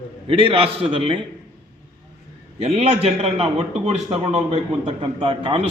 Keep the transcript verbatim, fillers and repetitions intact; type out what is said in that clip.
ಇಡೀ ರಾಷ್ಟ್ರದಲ್ಲಿ ಎಲ್ಲ ಜನರನ್ನ ಒಟ್ಟುಗೂಡಿಸಿ ತಗೊಂಡು ಹೋಗಬೇಕು ಅಂತಕ್ಕಂಥ ಕಾನೂನು.